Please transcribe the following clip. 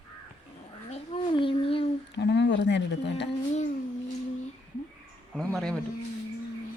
ഉണങ്ങാൻ കുറേ നേരം എടുക്കും കേട്ടോ. ഉണങ്ങുമ്പോൾ അറിയാൻ പറ്റും.